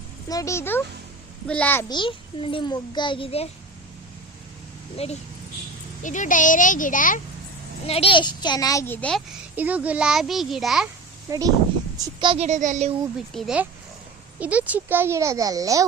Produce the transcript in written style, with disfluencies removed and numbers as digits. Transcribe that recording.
ನೋಡಿ, ಇದು ಗುಲಾಬಿ. ನೋಡಿ, ಮೊಗ್ಗಾಗಿದೆ. ನೋಡಿ, ಇದು ಡೈರೆ ಗಿಡ. ನೋಡಿ, ಎಷ್ಟು ಚೆನ್ನಾಗಿದೆ. ಇದು ಗುಲಾಬಿ ಗಿಡ. ನೋಡಿ, ಚಿಕ್ಕ ಗಿಡದಲ್ಲಿ ಹೂ ಬಿಟ್ಟಿದೆ. ಇದು ಚಿಕ್ಕ ಗಿಡದಲ್ಲೇ.